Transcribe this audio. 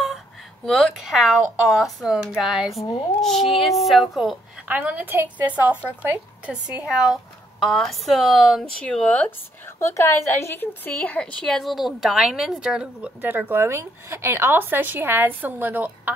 Look how awesome, guys. Cool. She is so cool. I'm going to take this off real quick to see how awesome she looks. Look, guys, as you can see, she has little diamonds that are glowing, and also she has some little